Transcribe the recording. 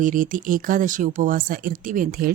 ಈ ರೀತಿ ಏಕಾದಶಿ ಉಪವಾಸ ಇರ್ತೀವಿ ಅಂತ ಹೇಳಿ.